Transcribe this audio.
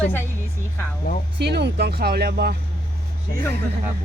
ใช้อีหลีสีขาว แล้ว สีลุงต้องเข้าแล้วบ่ สีลง นะครับ